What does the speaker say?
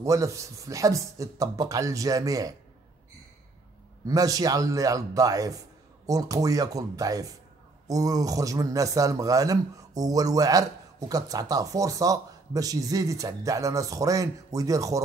ولا في الحبس يطبق على الجميع، ماشي على الضعيف، والقوي ياكل الضعيف ويخرج منها سالم غانم وهو الواعر، وكتعطاه فرصة باش يزيد يتعدى على ناس اخرين ويدير.